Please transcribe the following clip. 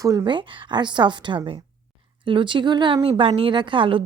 ফুলবে আর সফট হবে। লুচিগুলো আমি বানিয়ে রাখা আলুর